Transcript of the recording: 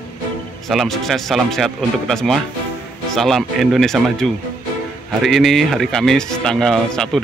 Salam sukses, salam sehat untuk kita semua. Salam Indonesia Maju. Hari ini hari Kamis tanggal 1.